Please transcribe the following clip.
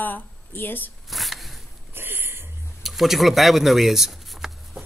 Ears. What do you call a bear with no ears?